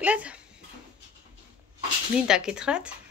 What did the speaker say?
მოკლედ, მინდა გითხრათ.